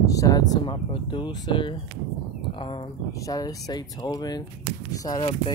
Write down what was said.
Shout out to my producer. Shout out to Zaytoven. Shout out.